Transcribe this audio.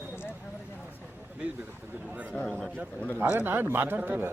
ఆగండి, ఆగండి, మాట్లాడుతారు.